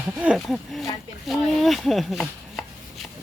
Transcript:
การเป็นต้อย